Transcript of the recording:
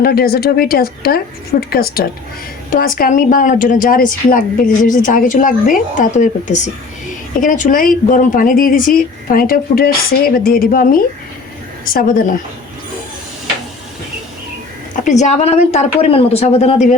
Dessert হবে এটা একটা ফ্রুট কাস্টার্ড। তো আজকে আমি বানানোর জন্য যা রেসিপি লাগবে, যা কিছু লাগবে তা তৈরি করতেছি। এখানে চুলায় গরম পানি দিয়ে দিছি, পানিটা ফুটে আসছে। এবার দিয়ে দিব আমি সাবুদানা। আপনি যা বানাবেন তার পরিমাণ মতো সাবুদানা দিবেন।